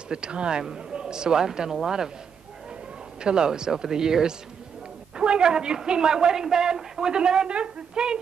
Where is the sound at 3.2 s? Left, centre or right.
Right.